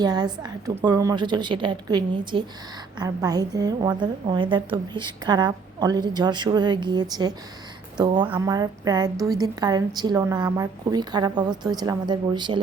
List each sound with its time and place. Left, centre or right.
0.0 s a woman's voice: centre